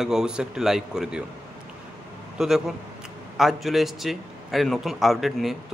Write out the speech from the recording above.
অবশ্যই একটি লাইক করে দিও। তো দেখুন, আজ চলে এসেছি একটি নতুন আপডেট নিয়ে। তো।